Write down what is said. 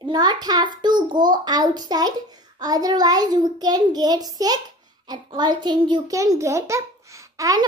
not have to go outside, otherwise you can get sick and all things you can get. And